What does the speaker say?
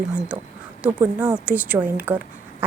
म्हणतो, तू पुन्हा office join कर.